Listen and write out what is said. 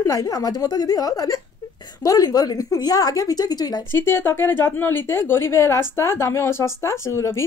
নাইলে আমার মতো যদি হয় তাহলে বোরোলিন বোরোলিন, ইয়ার আগে পিছে কিছুই নাই। শীতে ত্বকের যত্ন নিতে গরিবের রাস্তা, দামেও সস্তা, সুরভি।